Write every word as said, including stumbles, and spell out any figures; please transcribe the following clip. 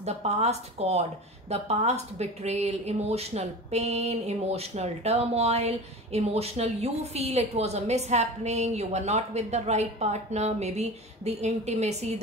The past cord, the past betrayal, emotional pain, emotional turmoil, emotional, you feel it was a mishappening, you were not with the right partner, maybe the intimacy.